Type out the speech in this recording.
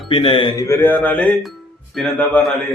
പിന്നെ ഇവര് പറഞ്ഞാല് പിന്നെന്താ പറഞ്ഞാല്.